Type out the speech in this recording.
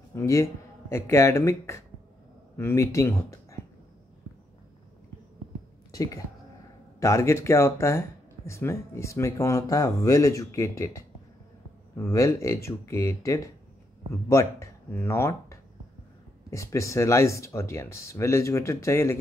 ये academic meeting होता है, ठीक है। टारगेट क्या होता है इसमें? इसमें कौन होता है? Well educated but not specialized audience। Well educated चाहिए लेकिन।